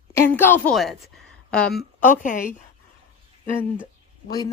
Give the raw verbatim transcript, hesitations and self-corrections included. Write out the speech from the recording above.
And go for it. Um, okay. And we